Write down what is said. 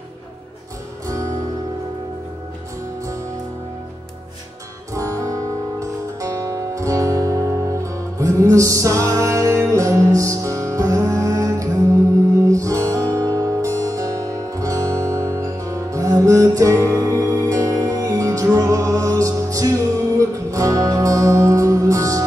When the silence beckons and the day draws to a close.